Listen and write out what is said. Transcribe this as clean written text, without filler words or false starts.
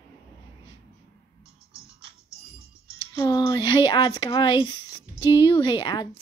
Oh, I hate ads, guys. Do you hate ads?